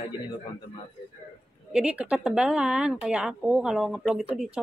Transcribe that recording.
Gini loh teman-teman. Jadi keketebalan kayak aku kalau ngevlog itu.